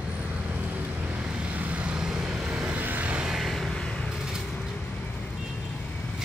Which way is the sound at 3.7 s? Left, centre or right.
Centre.